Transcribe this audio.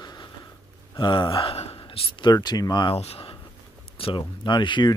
It's 13 miles, so not a huge